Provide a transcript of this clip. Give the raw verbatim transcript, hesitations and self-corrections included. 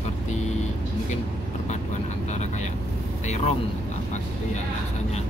Seperti mungkin perpaduan antara kayak terong atau apa gitu ya rasanya.